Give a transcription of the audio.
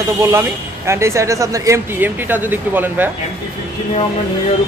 তো বললামই। অ্যান্ড এই সাইডে আছে আপনার এমটিটা যদি একটু বলেন ভাইয়া। MT-15 আমরা নিউ ইয়ার।